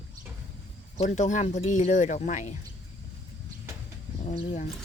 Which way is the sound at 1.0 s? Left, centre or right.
Left.